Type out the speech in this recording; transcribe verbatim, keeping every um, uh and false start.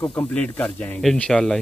को कंप्लीट कर जाएंगे। इंशाल्लाह।